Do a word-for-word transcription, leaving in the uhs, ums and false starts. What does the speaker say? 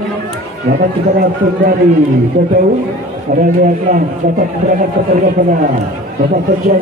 Selamat kepada tim dari P P U ada yang telah dapat memenangkan pertandingan pada babak.